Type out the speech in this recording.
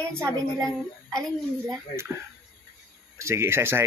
Sabi nilang, alin yung nila? Sige, isa-isa.